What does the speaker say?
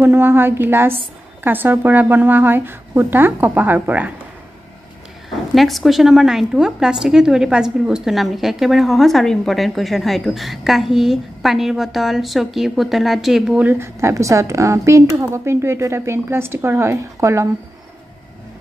বনোৱা হয়, গিলাচ কাঁচৰ পৰা বনোৱা হয়, সূতা কপাহৰ পৰা। Next question number 9টো, প্লাষ্টিকে তৈয়াৰী পাঁচবিধ বস্তুৰ নাম লিখা। একেবাৰে সহজ আৰু ইম্পৰ্টেণ্ট কুৱেশ্যন হয় এইটো। কাঁহী, পানীৰ বটল, চকী, পুতলা, টেবুল, তাৰপিছত পেনটো হ'ব, পেনটো এইটো এটা পেন প্লাষ্টিকৰ হয়, কলম।